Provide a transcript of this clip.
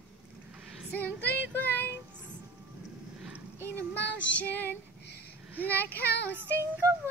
Simply grace in emotion, like how a single.